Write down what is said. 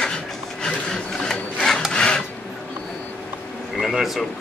Мне нравится.